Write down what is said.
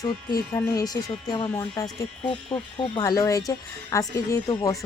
সত্যি এখানে এসে সত্যি আমার মনটা আজকে খুব খুব খুব ভালো হয়েছে। আজকে যেহেতু।